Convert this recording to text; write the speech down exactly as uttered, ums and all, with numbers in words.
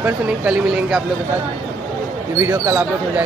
परसों नहीं कल ही मिलेंगे आप लोगों के साथ। ये वीडियो कल अपलोड हो जाएगा।